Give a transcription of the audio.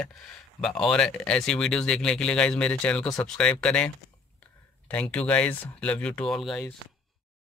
और ऐसी वीडियोस देखने के लिए गाइस मेरे चैनल को सब्सक्राइब करें। Thank you guys, love you to all guys.